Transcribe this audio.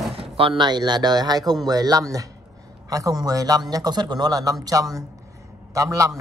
Con này là đời 2015 này, 2015 nhé, công suất của nó là 585.